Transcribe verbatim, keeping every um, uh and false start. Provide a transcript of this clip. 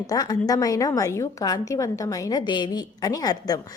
అందమైన మరియు కాంతివంతమైన దేవి అని అర్థం.